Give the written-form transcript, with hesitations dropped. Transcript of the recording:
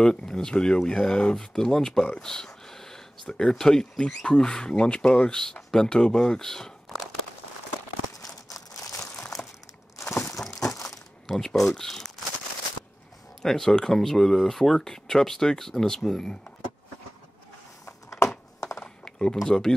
In this video we have the lunchbox. It's the airtight, leakproof lunchbox, bento box. Lunchbox. Alright, so it comes with a fork, chopsticks, and a spoon. Opens up easy.